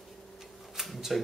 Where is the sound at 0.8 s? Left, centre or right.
Centre.